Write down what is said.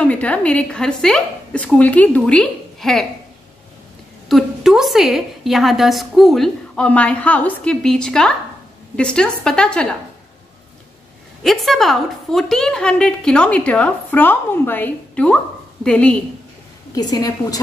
Kilometre मेरे घर से स्कूल की दूरी है। तो टू से यहां the school और my house के बीच का डिस्टेंस पता चला। It's about 1400 kilometre from Mumbai to Delhi. किसी ने पूछा।